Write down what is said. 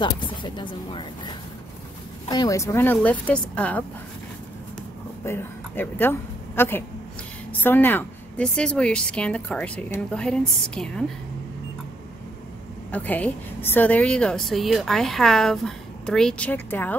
Sucks if it doesn't work. Anyways, we're gonna lift this up. There we go. Okay, so now this is where you scan the card. So you're gonna go ahead and scan. Okay, so there you go. So I have 3 checked out.